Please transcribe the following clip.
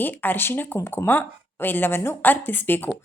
ಅರಿಶಿನ ಕುಂಕುಮ ಎಲ್ಲವನ್ನು ಅರ್ಪಿಸಬೇಕು.